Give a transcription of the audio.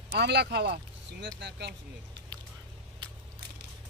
आंवला खावा। सुनत ना कम सुनत।